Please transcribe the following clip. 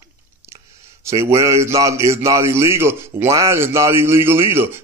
Say, well, it's not illegal. Wine is not illegal either.